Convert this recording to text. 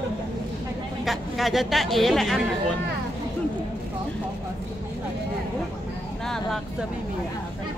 กะจะจ้าเอ๋แหละอัน น่ารักจะไม่มี